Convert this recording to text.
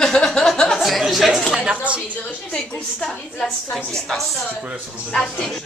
Un article. Te gusta la soja. Te gustas. C'est quoi la Ah, te.